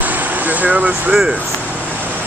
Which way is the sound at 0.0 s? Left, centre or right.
Right.